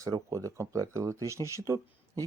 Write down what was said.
Входить комплект електричних щіток.